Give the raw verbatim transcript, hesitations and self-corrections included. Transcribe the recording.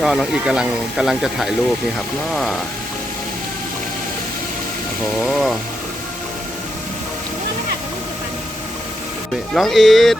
ก็น้องอีกกำลังกำลังจะถ่ายรูปนี่ครับน้อ โอ้โห น้องอีท